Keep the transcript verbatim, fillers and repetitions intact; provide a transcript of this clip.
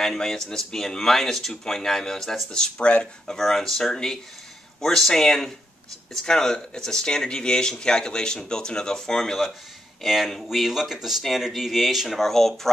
Millionths, and this being minus two point nine millionths, that's the spread of our uncertainty. We're saying it's kind of a, it's a standard deviation calculation built into the formula, and we look at the standard deviation of our whole